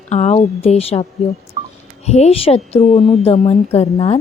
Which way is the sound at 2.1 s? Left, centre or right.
Left.